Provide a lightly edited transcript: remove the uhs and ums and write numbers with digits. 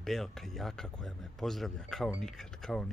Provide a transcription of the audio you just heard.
Belka jaka koja me pozdravlja kao nikad, kao nikad.